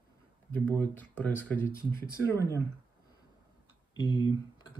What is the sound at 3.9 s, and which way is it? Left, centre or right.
Speech, centre.